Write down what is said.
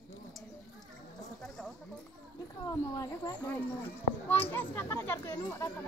Waancaa asirra jargeenuu.